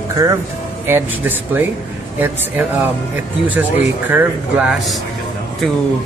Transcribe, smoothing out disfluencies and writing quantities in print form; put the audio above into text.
Curved edge display. It uses a curved glass to